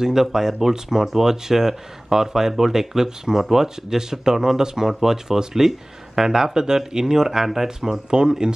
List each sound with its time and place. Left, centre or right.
0.0 s speech: centre